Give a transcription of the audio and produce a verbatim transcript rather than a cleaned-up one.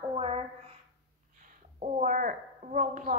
Or or Roblox.